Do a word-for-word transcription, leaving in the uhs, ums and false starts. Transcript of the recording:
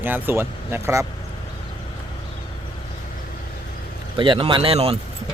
งานสวนนะครับ ประหยัดน้ำมันแน่นอน